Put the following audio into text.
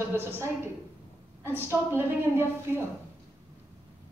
Of the society and stop living in their fear.